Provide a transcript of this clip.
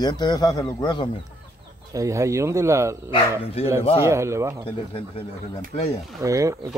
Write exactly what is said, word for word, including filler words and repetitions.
Diente deshace los huesos, mira. Ahí es donde la, la, la La encía le baja. encía Se le baja. Se le, se, se le, se le emplea. Eh,